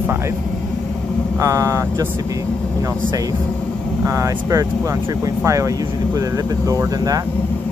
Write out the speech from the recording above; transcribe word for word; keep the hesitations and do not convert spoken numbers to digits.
Five, uh, just to be, you know, safe. Uh, it's better to put on three point five. I usually put it a little bit lower than that.